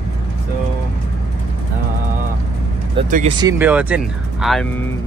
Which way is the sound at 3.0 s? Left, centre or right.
Right.